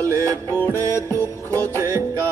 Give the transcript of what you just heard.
পড়ে দুঃখ যে।